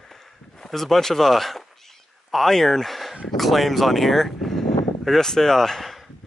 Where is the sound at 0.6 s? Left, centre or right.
Centre.